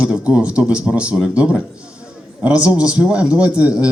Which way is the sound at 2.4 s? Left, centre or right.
Right.